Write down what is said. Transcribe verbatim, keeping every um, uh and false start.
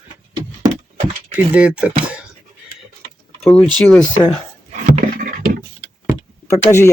Під этот. Получилося. Покажи.